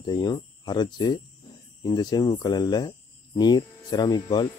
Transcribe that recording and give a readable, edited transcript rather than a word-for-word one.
அரைச்சி இந்த சேமிப்பு கலனில் நீர், செராமிக் பால்.